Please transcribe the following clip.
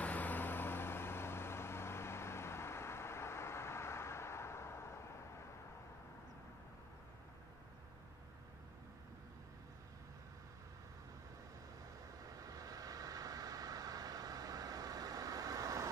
(no speech)